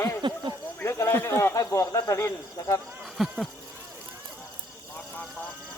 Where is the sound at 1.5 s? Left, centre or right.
Left.